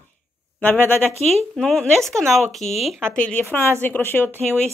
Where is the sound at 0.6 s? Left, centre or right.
Left.